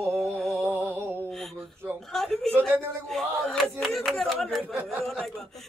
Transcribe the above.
So then they were like, wow, yes, yes, it's going to sound good. We're all like, wow.